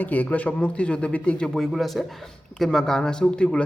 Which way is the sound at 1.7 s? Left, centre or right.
Centre.